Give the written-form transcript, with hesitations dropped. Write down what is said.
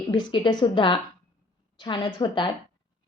बिस्किटंसुद्धा छानच होतात.